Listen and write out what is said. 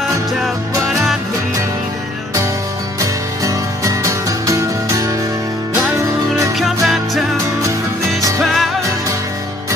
Out what I needed. I wanna come back down from this cloud.